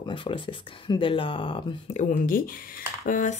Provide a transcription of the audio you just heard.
Mai folosesc de la unghii.